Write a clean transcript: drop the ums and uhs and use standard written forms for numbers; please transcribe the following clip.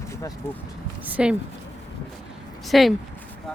Same. Same.